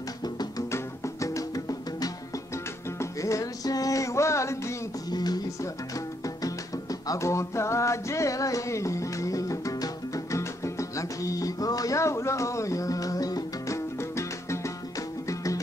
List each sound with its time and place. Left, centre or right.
0.2 s music: left
0.7 s music: left
2.5 s music: left
5.1 s music: left
5.6 s music: left